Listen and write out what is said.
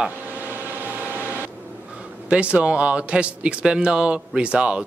Based on our test experimental result,